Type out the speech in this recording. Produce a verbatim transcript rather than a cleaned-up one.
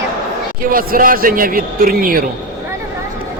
Які у вас враження від турніру? У мене враження.